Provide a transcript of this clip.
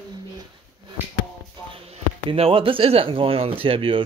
You know what? This isn't going on the TWO.